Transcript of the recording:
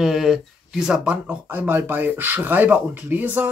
Dieser Band noch einmal bei Schreiber und Leser.